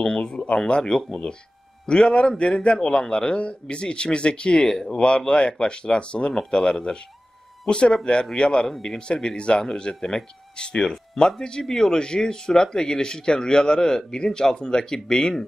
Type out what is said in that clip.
Anlar yok mudur? Rüyaların derinden olanları bizi içimizdeki varlığa yaklaştıran sınır noktalarıdır. Bu sebeple rüyaların bilimsel bir izahını özetlemek istiyoruz. Maddeci biyoloji süratle gelişirken rüyaları bilinç altındaki beyin